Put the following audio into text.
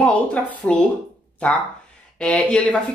Uma outra flor, tá? E ele vai ficar